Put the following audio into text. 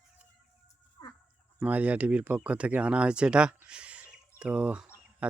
মারিয়া টিভির পক্ষ থেকে আনা হয়েছে এটা। তো।